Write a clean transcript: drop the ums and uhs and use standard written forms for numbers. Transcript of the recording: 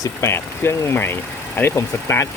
18 เครื่องใหม่ อันนี้ผมสตาร์ท